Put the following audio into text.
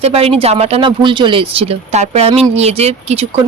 পারিনি, জামাটা না ভুল চলে এসেছিলো। তারপর আমি নিয়ে যে কিছুক্ষণ।